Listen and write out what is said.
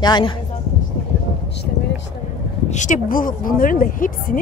Yani işte bunların da hepsini.